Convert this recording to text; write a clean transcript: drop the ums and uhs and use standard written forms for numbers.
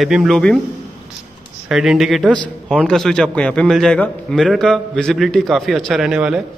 High beam, low beam, side indicators, horn का switch आपको यहाँ पे मिल जाएगा। मिरर का विजिबिलिटी काफ़ी अच्छा रहने वाला है।